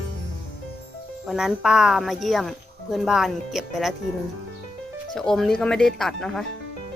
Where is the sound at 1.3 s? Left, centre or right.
Centre.